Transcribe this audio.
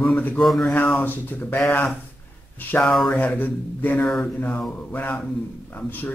Room at the Grosvenor House. He took a bath, a shower, had a good dinner, you know, went out and I'm sure